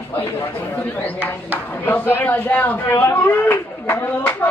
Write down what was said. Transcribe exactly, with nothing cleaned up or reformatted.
Upside down.